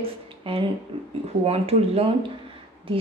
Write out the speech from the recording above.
And who want to learn.